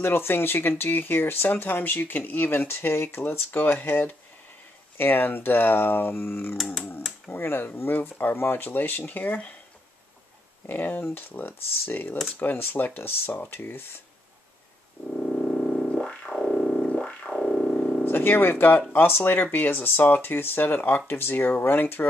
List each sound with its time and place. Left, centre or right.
0.0 s speech: left
6.5 s speech: centre
7.2 s speech: left
10.7 s speech: left
15.1 s synthesizer: centre
16.9 s music: left
18.0 s speech: left